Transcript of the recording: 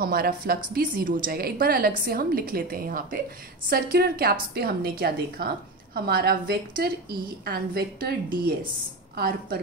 हमारा फ्लक्स भी जीरो हो जाएगा। एक बार अलग से हम लिख लेते हैं। यहाँ पे सर्कुलर कैप्स पे हमने क्या देखा, हमारा vector E and vector ds are.